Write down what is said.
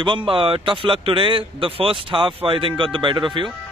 Shubham, tough luck today. The first half, I think, got the better of you.